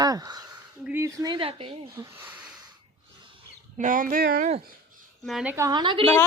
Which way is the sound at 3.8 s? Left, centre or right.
Right.